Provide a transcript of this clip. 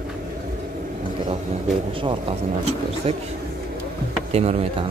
Atrofdan ko'rinishi, orqasini ochib ko'rsak, temir metan.